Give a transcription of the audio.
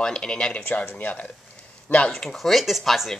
and a negative charge on the other. Now, you can create this positive